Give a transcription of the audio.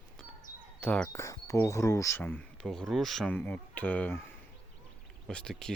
Так, по грушам. По грушам от ось такі.